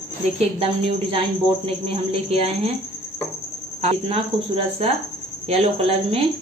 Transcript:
देखिए एकदम new design boat नेक में हम लेके आए हैं। इतना खूबसूरत सा येलो कलर में।